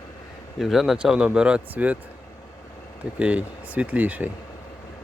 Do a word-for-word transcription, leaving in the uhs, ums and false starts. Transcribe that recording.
І вже почав набирати цвіт такий світліший.